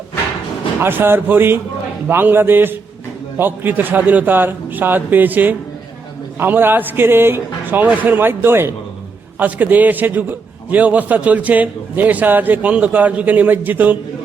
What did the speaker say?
আসার পরই বাংলাদেশ প্রকৃত স্বাধীনতার স্বাদ পেয়েছে। আমরা আজকের এই সমাবেশের মাধ্যমে আজকে দেশে যে অবস্থা চলছে, দেশ আজ এক অন্ধকার যুগে নিমজ্জিত।